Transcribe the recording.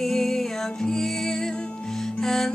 Appeared and.